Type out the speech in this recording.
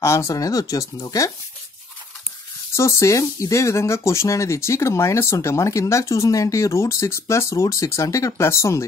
Answer అనేది వచ్చేస్తుంది. Okay, so same ఇదే విధంగా క్వశ్చన్ అనేది ఇచ్చి ఇక్కడ మైనస్ ఉంటాయి. మనకి ఇందాక చూసింది ఏంటి, √6 ప్లస్ √6 అంటే ఇక్కడ ప్లస్ ఉంది.